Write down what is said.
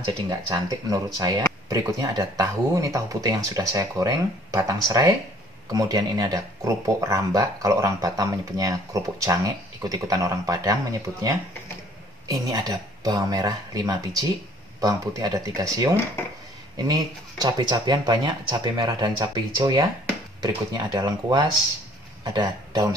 Jadi nggak cantik menurut saya. Berikutnya ada tahu, ini tahu putih yang sudah saya goreng, batang serai. Kemudian ini ada kerupuk rambak, kalau orang Batam menyebutnya kerupuk jange, ikut-ikutan orang Padang menyebutnya. Ini ada bawang merah 5 biji, bawang putih ada 3 siung. Ini cabai-cabean banyak, cabai merah dan cabai hijau ya. Berikutnya ada lengkuas, ada daun.